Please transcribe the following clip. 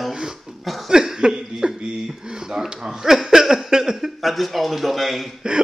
BDB.com. I just own the domain.